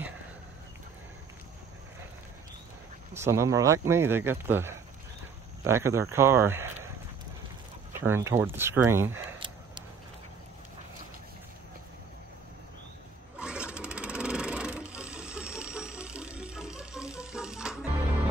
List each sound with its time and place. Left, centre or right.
3.2 s speech: centre
8.0 s speech: centre
13.4 s a sound: centre